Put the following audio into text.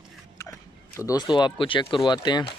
तो दोस्तों आपको चेक करवाते हैं।